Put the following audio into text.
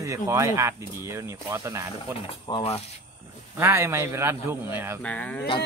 สิขอให้อาร์ตดีๆ นี่ขอต่อหน้าทุกคนเนี่ย ขอว่า พาไอ้ไม้ไปลั่นทุ่งเลยครับ นะ